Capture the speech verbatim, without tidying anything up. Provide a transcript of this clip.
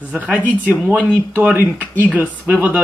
Заходите в мониторинг игр с вывода.